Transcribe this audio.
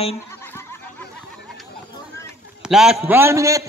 Last 1 minute.